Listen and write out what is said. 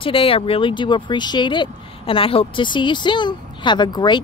Today, I really do appreciate it, and I hope to see you soon. Have a great